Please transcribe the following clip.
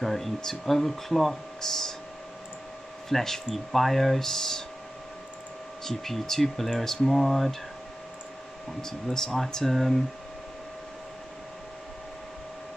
Go into overclocks, flash vBIOS, GPU2 Polaris mod, onto this item.